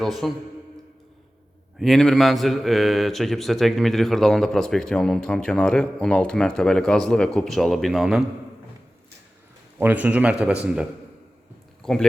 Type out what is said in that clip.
Olsun. Yeni bir mənzil çəkib sizə təqdim edirik. Xırdalanda prospekt yolunun tam kənarı, 16 mərtəbəli qazlı və kupçalı binanın 13-cü mərtəbəsində. Kompleks.